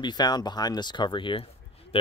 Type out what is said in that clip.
Be found behind this cover here.